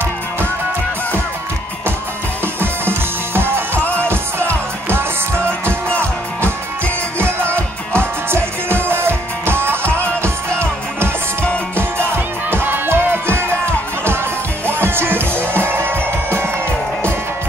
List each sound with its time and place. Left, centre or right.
2.4 s music: right
7.2 s music: right
14.7 s music: right